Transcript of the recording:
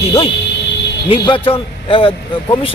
Dinoi nirbachon commission.